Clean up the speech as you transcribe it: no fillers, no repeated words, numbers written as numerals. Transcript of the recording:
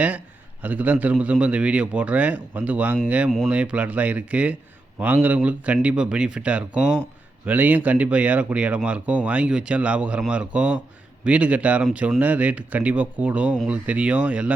அதுக்கு தான் திரும்ப திரும்ப இந்த வீடியோ போடுறேன். வந்து வாங்குங்க. 3 பிளாட் தான் இருக்குது. வாங்குறவங்களுக்கு கண்டிப்பாக பெனிஃபிட்டாக இருக்கும். விலையும் கண்டிப்பாக ஏறக்கூடிய இடமா இருக்கும். வாங்கி வச்சா லாபகரமாக இருக்கும். வீடு கட்ட ஆரம்பித்த உடனே ரேட்டு கண்டிப்பாக கூடும், உங்களுக்கு தெரியும். எல்லாம்.